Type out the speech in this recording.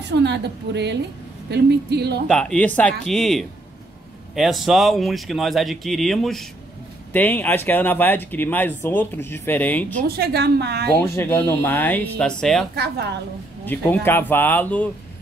Apaixonada por ele, pelo Mirtilo. Tá, isso aqui é só uns que nós adquirimos. Tem, acho que a Ana vai adquirir mais outros diferentes. Vão chegar mais. Vão chegando mais, tá certo? De cavalo. Com cavalo.